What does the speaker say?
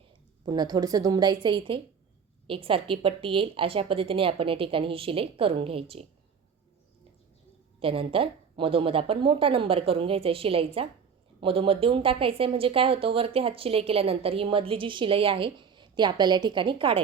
पुन्हा थोडंसं दुमडायचं, इथे एकसारखी पट्टी येईल अशा पद्धतीने आपण या ठिकाणी ही शिलाई करून घ्यायची. त्यानंतर मधोमध आपण मोठा नंबर करून घ्यायचा आहे शिलाईचा, मधोमध देऊन टाकायचं आहे. म्हणजे काय होतं, वरती हात शिलाई केल्यानंतर ही मधली जी शिलाई आहे ती आपल्याला या ठिकाणी काढायची.